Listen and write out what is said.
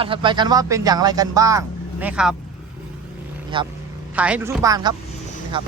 ถัดไปกันว่าเป็นอย่างไรกันบ้างนะครับ นี่ครับ ถ่ายให้ดูทุกบานครับนี่ครับ